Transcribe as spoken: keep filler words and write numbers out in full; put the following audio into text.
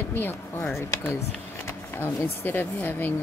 Me a card because um, instead of having